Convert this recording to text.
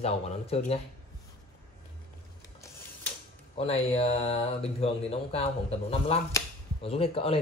Dầu của nó trơn ngay. Con này bình thường thì nó cũng cao khoảng tầm độ 55, và rút hết cỡ lên.